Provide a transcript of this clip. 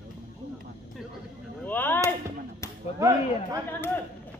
สวย